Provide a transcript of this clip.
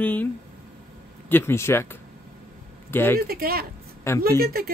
Get me Shek. Gag. Look at the cats. MP. Look at the